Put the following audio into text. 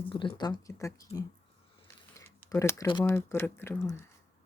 Буде так і так і. Перекриваю, перекриваю.